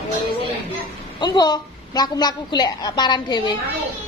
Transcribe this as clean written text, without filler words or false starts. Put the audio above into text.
Embo, mlaku-mlaku golek paran dhewe.